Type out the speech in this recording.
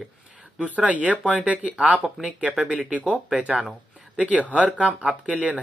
दूसरा ये पॉइंट है कि आप अपनी कैपेबिलिटी को पहचानो। देखिए, हर काम आपके लिए